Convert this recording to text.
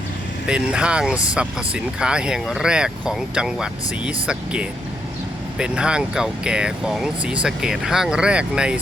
เป็นห้างสรรพสินค้าแห่งแรกของจังหวัดศรีสะเกษ เป็นห้างเก่าแก่ของศรีสะเกษห้างแรกใน